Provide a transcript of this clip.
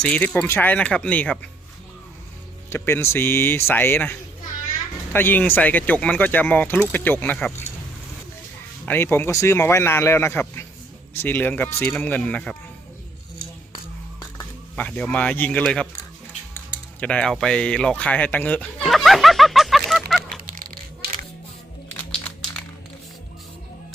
สีที่ผมใช้นะครับนี่ครับ จะเป็นสีใสนะ ถ้ายิงใส่กระจกมันก็จะมองทะลุกระจกนะครับ อันนี้ผมก็ซื้อมาไว้นานแล้วนะครับ สีเหลืองกับสีน้ำเงินนะครับ มาเดี๋ยวมายิงกันเลยครับ จะได้เอาไปหลอกขายให้ตังเงอะ